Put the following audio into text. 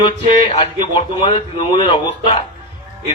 হচ্ছে আজকে বর্তমানে তৃণমূলের অবস্থা।